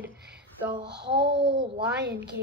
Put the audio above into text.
The whole Lion King.